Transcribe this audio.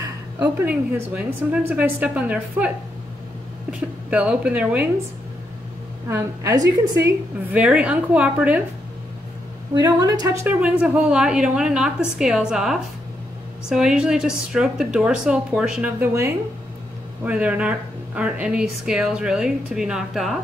Opening his wings. Sometimes if I step on their foot, they'll open their wings. As you can see, very uncooperative. We don't want to touch their wings a whole lot. You don't want to knock the scales off. So I usually just stroke the dorsal portion of the wing where there aren't any scales really to be knocked off.